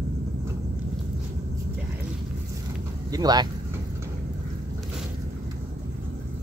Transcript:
Dính các bạn.